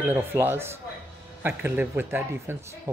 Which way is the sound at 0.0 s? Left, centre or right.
Right.